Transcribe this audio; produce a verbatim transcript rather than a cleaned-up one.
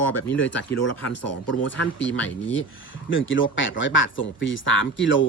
แบบนี้เลยจากกิโลละพันสองโปรโมชั่นปีใหม่นี้ หนึ่งกิโลแปดร้อย บาทส่งฟรี สามกิโล